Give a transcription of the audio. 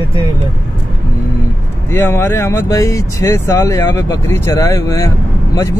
ये हमारे अहमद भाई 6 साल यहाँ पे बकरी चराए हुए हैं। मजबूर।